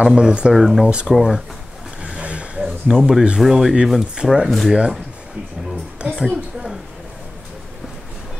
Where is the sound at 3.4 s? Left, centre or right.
Centre.